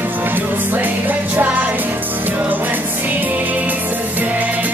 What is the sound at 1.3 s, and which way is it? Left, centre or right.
Music, right.